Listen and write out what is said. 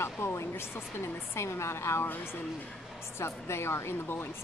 Not bowling, you're still spending the same amount of hours and stuff they are in the bowling.